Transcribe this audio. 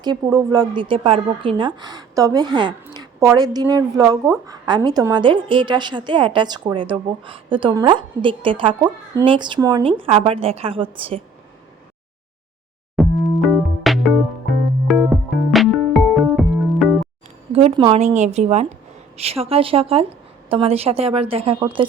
পুরো ভ্লগ দিতে পারবো কি না, তবে হ্যাঁ, পরের দিনের ভ্লগও আমি তোমাদের এটার সাথে অ্যাটাচ করে দেবো, তো তোমরা দেখতে থাকো। নেক্সট মর্নিং আবার দেখা হচ্ছে। Good morning everyone, সকাল সকাল তোমাদের সাথে আবার দেখা করতে।